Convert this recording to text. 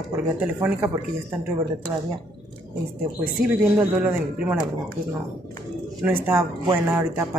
Por vía telefónica, porque ya está en Río Verde todavía. Pues sí, viviendo el duelo de mi primo, la verdad, pues no está buena ahorita.